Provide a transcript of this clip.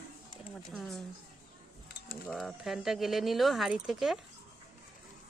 এর মধ্যে। ফ্যানটা গেলে নিল হাঁড়ি থেকে।